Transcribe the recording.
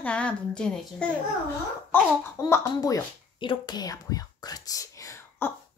문제 내준대. 엄마 안 보여. 이렇게 해야 보여. 그렇지.